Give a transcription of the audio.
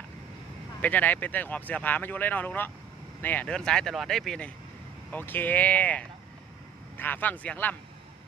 เป็นจังได เป็นแต่หอบเสื้อผ้ามาอยู่เลยเนาะลูกเนาะ เนี่ย เดินสายตลอดได้ปีนี้ โอเค ถ้าฟังเสียงลำ